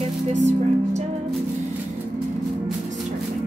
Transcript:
Get this wrapped up. I'm gonna start my